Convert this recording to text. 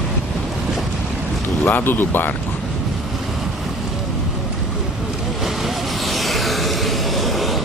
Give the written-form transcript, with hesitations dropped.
Do lado do barco.